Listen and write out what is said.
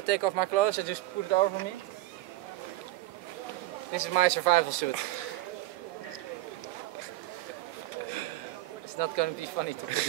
Take off my clothes, I just put it over me. This is my survival suit. It's not going to be funny to.